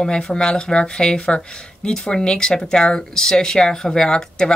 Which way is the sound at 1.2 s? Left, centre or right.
Left.